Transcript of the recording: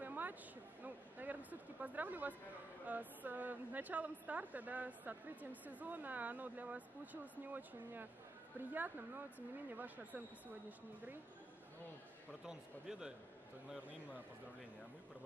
Матч. Ну, наверное, все-таки поздравлю вас с началом старта, да, с открытием сезона. Оно для вас получилось не очень приятным, но, тем не менее, ваша оценка сегодняшней игры. Ну, Протон с победой, это, наверное, именно поздравление. А мы